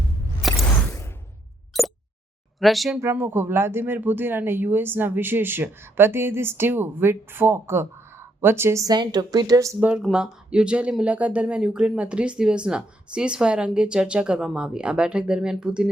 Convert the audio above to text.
Russian પ્રમુખ Vladimir Putin અને યુએસના વિશેષ પ્રતિનિધિ સ્ટીવ વિટકોફ વચ્ચે સેન્ટ પીટર્સબર્ગમાં યોજાયેલી મુલાકાત દરમિયાન યુક્રેનમાં 30 દિવસના સીઝફાયર અંગે ચર્ચા કરવામાં આવી. આ બેઠક દરમિયાન પુતિને